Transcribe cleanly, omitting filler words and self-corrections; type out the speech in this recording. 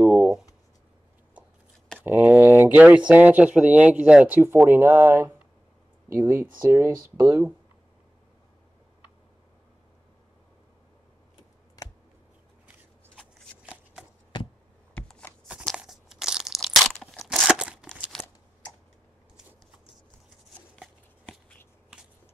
And Gary Sanchez for the Yankees out of 249. Elite Series, blue.